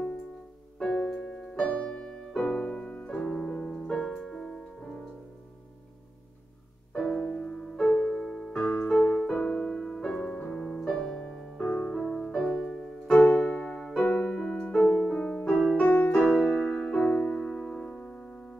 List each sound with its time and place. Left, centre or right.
0.7 s music: centre
6.9 s music: centre
8.9 s music: left
9.2 s music: centre
13.2 s music: left
13.7 s music: centre
14.0 s music: left
14.3 s music: centre
17.7 s music: centre